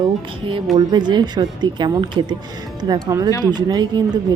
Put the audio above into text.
ও খেয়ে বলবে যে সত্যি কেমন খেতে। তো দেখো আমাদের দুজনেরই কিন্তু।